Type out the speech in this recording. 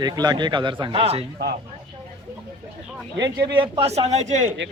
1,01,000 सांगायचे. यांचे बी 1.5 सांगायचे.